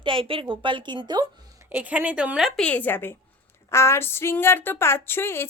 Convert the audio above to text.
টাইপের গোপাল কিন্তু এখানে তোমরা পেয়ে যাবে। আর শৃঙ্গার তো পাচ্ছই।